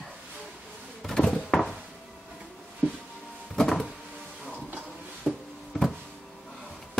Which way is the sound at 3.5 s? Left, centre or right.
Centre.